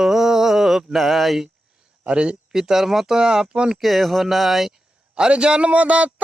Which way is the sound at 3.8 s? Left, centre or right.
Centre.